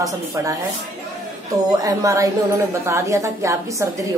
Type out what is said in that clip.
सा भी पड़ा है। तो MRI में उन्होंने बता दिया था कि आपकी सर्जरी।